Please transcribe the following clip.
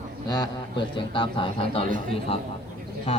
และเปิดเสียงตามสายสานต่อเรื่องพี่ครับ